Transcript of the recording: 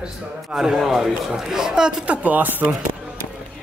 Come va, Riccio? Ah, tutto a posto.